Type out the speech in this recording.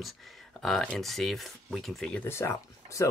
and see if we can figure this out. So